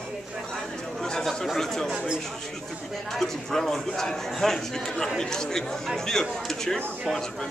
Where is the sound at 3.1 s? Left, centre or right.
Centre.